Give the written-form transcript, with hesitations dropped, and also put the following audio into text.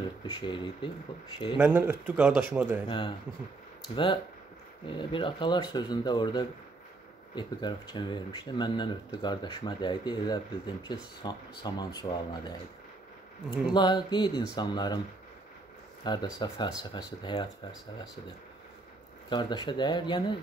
Ötdü şeiri idi. Bu şeir. Məndən ötdü, qardaşıma dəydi. Hə. Və bir atalar sözündə orada epiqraf kimi vermişdi. Məndən ötdü, qardaşıma dəydi. Elə bildim ki, saman sualına dəydi. Laqeyd insanların hardasa fəlsəfəsidir, həyat fəlsəfəsidir. Qardaşa dəyər, yəni.